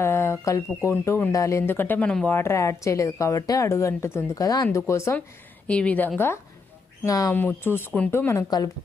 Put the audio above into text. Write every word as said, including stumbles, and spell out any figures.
కలుపుకుంటూ ఉండాలి. ఎందుకంటే మనం వాటర్ యాడ్ చేయలేదు కాబట్టి అడుగంటుతుంది కదా, అందుకోసం ఈ విధంగా చూసుకుంటూ మనం కలుపు.